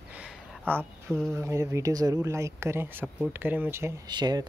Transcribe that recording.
आप मेरे वीडियो ज़रूर लाइक करें, सपोर्ट करें मुझे, शेयर।